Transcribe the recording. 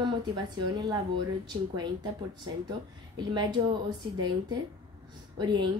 Motivazione lavoro 50%, il Medio Oriente.